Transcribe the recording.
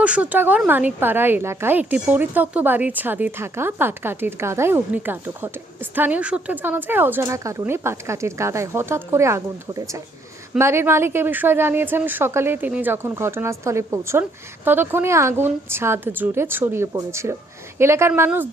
সূত্রাগড় মানিকপাড়া এলাকায় একটি পরিত্যক্ত বাড়ির ছাদে থাকা পাটকাঠির গাদায় অগ্নিকাণ্ড ঘটে। স্থানীয় সূত্রে জানা যায়, অজানা কারণে পাটকাঠির গাদায় হঠাৎ করে আগুন ধরে যায়। বাড়ির মালিক এ বিষয়ে জানিয়েছেন, সকালে তিনি যখন ঘটনাস্থলে পৌঁছন ততক্ষণে আগুন ছাদ জুড়ে ছড়িয়ে পড়েছিল। এলাকার মানুষ।